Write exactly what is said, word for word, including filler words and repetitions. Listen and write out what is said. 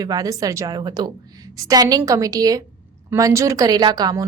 વિવાદ સર્જાયો હતો. સ્ટેન્ડિંગ કમિટીએ મંજૂર કરેલા કામો.